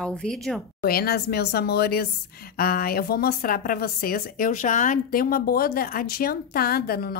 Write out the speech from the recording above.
O vídeo. Buenas, meus amores, eu vou mostrar para vocês. Eu já dei uma boa adiantada no